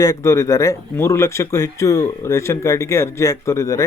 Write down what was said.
ಹಾಕಿದವರಿದ್ದಾರೆ. 3 ಲಕ್ಷಕ್ಕೂ ಹೆಚ್ಚು ರೇಷನ್ ಕಾರ್ಡಿಗೆ ಅರ್ಜಿ ಹಾಕಿದವರಿದ್ದಾರೆ.